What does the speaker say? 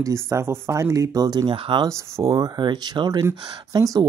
Mandisa for finally building a house for her children. Thanks for